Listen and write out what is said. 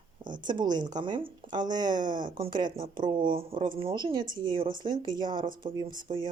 цибулинками, але конкретно про розмноження цієї рослинки я розповім в своєму.